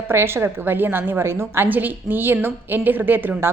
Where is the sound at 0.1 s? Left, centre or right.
Right.